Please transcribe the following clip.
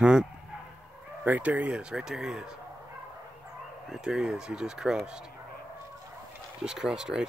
Hunt. Right there he is. Right there he is. Right there he is. He just crossed. Just crossed right.